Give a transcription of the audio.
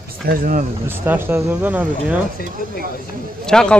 28 ҳазор надодӣ? Чанд?